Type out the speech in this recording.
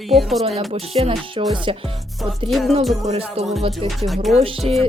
похорон або ще на щось. Потрібно використовувати ці гроші.